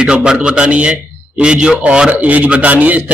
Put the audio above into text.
Date of birth बतानी है, as और एज बतानी है। इस।